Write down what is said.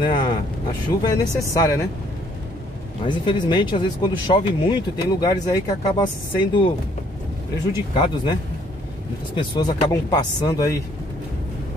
Né? A chuva é necessária, né? Mas infelizmente, às vezes quando chove muito, tem lugares aí que acabam sendo prejudicados, né? Muitas pessoas acabam passando aí.